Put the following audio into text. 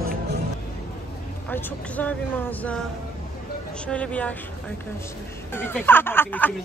Ay çok güzel bir mağaza. Şöyle bir yer arkadaşlar. Bir tek sen varsın.